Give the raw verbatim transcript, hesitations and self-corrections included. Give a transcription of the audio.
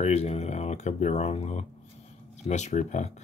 Crazy. I don't know, I could be wrong though. It's a mystery pack.